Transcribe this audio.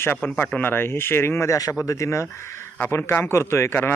आपण पाठवणार आहे. हे शेअरिंगमध्ये अशा पद्धतीनं आपण काम करतोय, कारण.